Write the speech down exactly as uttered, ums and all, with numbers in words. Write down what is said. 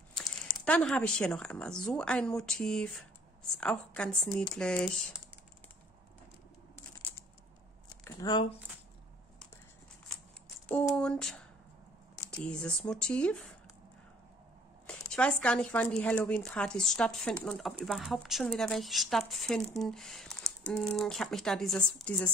Dann habe ich hier noch einmal so ein Motiv. Ist auch ganz niedlich. Genau. Und dieses Motiv. Ich weiß gar nicht, wann die Halloween-Partys stattfinden und ob überhaupt schon wieder welche stattfinden. Ich habe mich da dieses, dieses